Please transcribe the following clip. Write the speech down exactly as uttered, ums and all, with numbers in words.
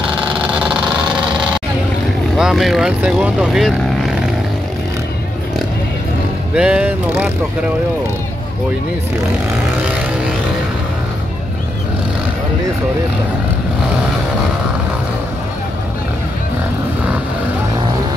Va, amigo, el segundo hit de novato, creo yo, o inicio. Está listo ahorita.